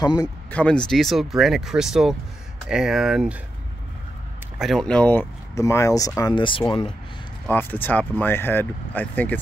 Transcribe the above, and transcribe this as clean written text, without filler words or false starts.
Cummins diesel, granite crystal, and I don't know the miles on this one off the top of my head. I think it's